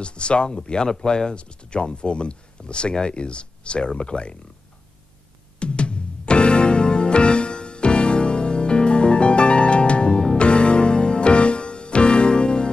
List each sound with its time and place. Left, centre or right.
0.0 s speech: left
5.6 s music: left